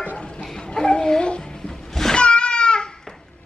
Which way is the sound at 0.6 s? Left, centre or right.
Centre.